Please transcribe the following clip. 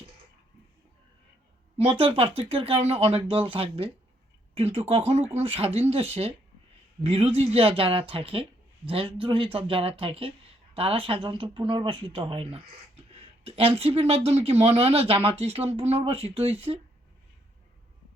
মতের পার্থক্যের কারণে অনেক দল থাকবে, কিন্তু কখনো কোনো স্বাধীন দেশে বিরোধী যারা থাকে, দেশদ্রোহী যারা থাকে, তারা সাধারণত পুনর্বাসিত হয় না। তো এনসিপির মাধ্যমে কি মনে হয় না জামাত ইসলাম পুনর্বাসিত হয়েছে?